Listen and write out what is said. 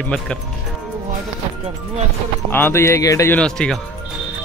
मत कर। हाँ तो ये गेट है यूनिवर्सिटी का।